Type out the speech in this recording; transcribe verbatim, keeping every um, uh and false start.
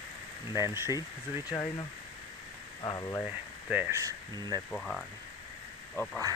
Менший, звичайно, але теж непоганий. Опа.